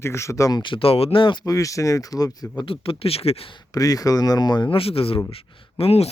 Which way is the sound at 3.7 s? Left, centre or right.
Left.